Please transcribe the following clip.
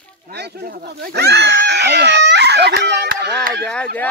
এই।